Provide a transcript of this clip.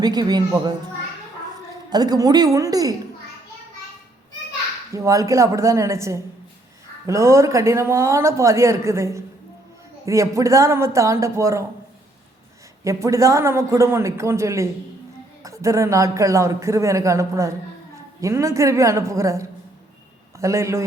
நம்பிக்கை வீண் போகாது. அதுக்கு முடிவு உண்டு. என் வாழ்க்கையில் அப்படி தான் நினச்சேன். இவ்வளோ ஒரு கடினமான பாதையாக இருக்குது, இது எப்படி தான் நம்ம தாண்ட போகிறோம், எப்படி தான் நம்ம குடும்பம் நிற்கும்னு சொல்லி கதற நாட்கள்லாம் அவர் கிருபை எனக்கு அனுப்புனார். இன்னும் கிருபை அனுப்புகிறார். அல்லேலூயா.